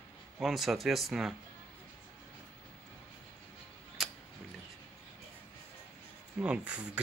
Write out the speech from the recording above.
Он, соответственно, блядь, ну, он в